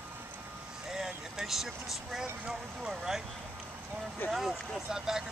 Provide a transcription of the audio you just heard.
And if they shift the spread, we know what we're doing, right? Corners are out, outside backer.